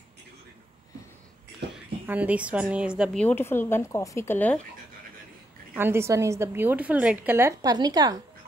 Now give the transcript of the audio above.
And this one is the beautiful one, coffee color. And this one is the beautiful red color. Parnika.